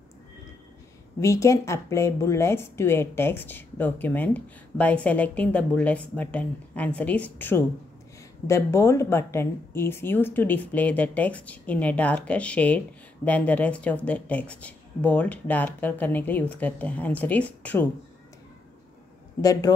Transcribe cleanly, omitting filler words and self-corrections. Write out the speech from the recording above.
We can apply bullets to a text document by selecting the bullets button. Answer is true. The bold button is used to display the text in a darker shade than the rest of the text. Bold, darker करने के लिए use करते हैं। Answer is true. The